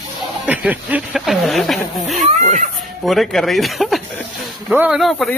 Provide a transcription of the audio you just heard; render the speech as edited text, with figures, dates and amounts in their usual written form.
Pobre carrito. No, no, para.